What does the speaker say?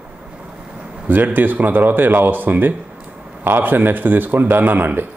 Z తీసుకున్న తర్వాత ఇలా వస్తుంది. ఆప్షన్ నెక్స్ట్ తీసుకొని డన్ అనండి.